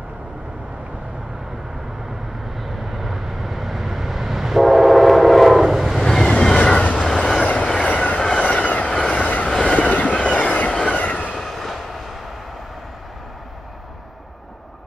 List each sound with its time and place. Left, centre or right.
2.5 s vehicle: centre
5.6 s train: centre
6.4 s train: left
6.8 s train: left
7.2 s train: left
7.8 s train: left
11.1 s train: left
11.3 s train: centre